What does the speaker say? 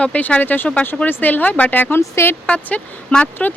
শপে 450-500 করে সেল হয়, বাট এখন সেট পাচ্ছেন মাত্র।